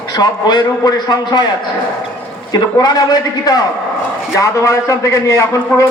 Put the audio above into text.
সব বইয়ের উপরে সংশয় আছে, কিন্তু কোরআন এমন একটি কিতাব যা আদম আলাইহিস সালাম থেকে নিয়ে এখন পুরো।